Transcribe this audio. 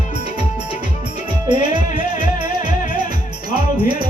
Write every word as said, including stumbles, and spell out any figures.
એ કાળો ભેર.